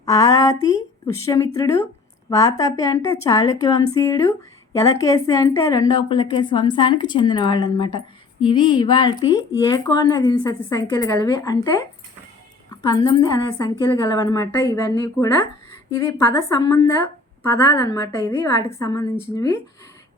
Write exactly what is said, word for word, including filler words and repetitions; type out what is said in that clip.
ఆరాతి పుష్యమిత్రుడు, వాతాపి అంటే చాళుక్య వంశీయుడు, ఎలకేసి అంటే రెండవ పులకేసి వంశానికి చెందిన వాళ్ళు అనమాట. ఇవి ఇవాల్టి ఏకోన వింశతి సంఖ్యలు గలవి, అంటే పంతొమ్మిది అనే సంఖ్యలు గలవన్నమాట. ఇవన్నీ కూడా ఇవి పద సంబంధ పదాలు అనమాట. ఇవి వాటికి సంబంధించినవి.